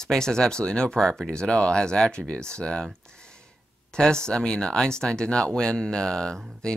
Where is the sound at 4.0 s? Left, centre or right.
Centre.